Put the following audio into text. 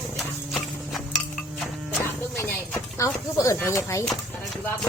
เอ้า คือบ่เอิ้นพ่อใหญ่ไผ อันนั้นคือว่า